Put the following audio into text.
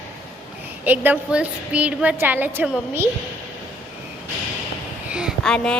એકદમ ફૂલ સ્પીડમાં ચાલે છે મમ્મી. અને.